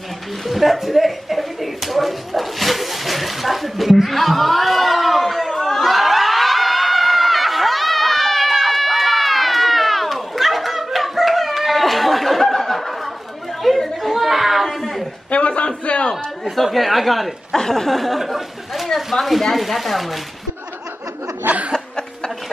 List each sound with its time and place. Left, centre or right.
0.5 s speech: centre
5.6 s a sound: centre
5.9 s snicker: centre
13.6 s chatter: centre
14.1 s child singing: centre
15.3 s a sound: left
16.6 s speech: centre
17.6 s speech: centre
21.4 s chuckle: right